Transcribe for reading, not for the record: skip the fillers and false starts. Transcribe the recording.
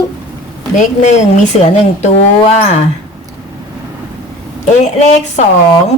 เลข1มีเสือหนึ่งตัว เอ๊ะเลข2